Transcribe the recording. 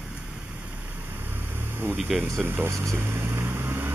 Hooligans sind das gewesen.